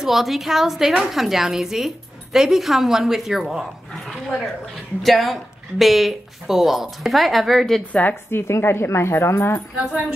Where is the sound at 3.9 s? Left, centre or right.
Centre.